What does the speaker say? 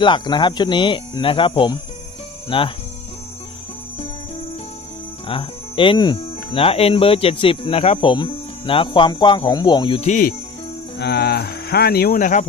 หลักนะครับชุดนี้นะครับผม นะ N นะ N เบอร์70นะครับผมนะความกว้างของบ่วงอยู่ที่5 นิ้วนะครับ